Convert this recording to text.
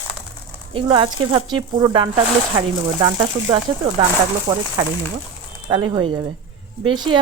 এগুলো আজকে ভাবছি পুরো ডানটাগুলো ছাড়িয়ে নেবো, ডানটা শুদ্ধ আছে তো, ডানটাগুলো পরে ছাড়িয়ে নেবো, তাহলে হয়ে যাবে। বেশি।